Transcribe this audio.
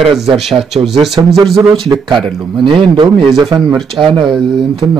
የዘረዘርሻቸው ስም ዝርዝሮች ልክ አይደሉም። እኔ እንደውም የዘፈን ምርጫ እንትን።